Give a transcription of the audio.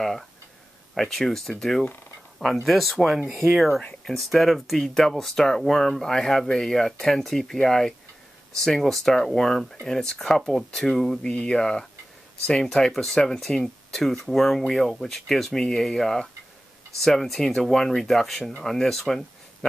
I choose to do. On this one here, instead of the double start worm, I have a 10 TPI single start worm, and it's coupled to the same type of 17 tooth worm wheel, which gives me a 17 to 1 reduction on this one.